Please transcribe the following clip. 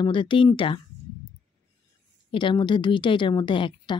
মধ্যে তিনটা, এটার মধ্যে দুইটা, এটার মধ্যে একটা।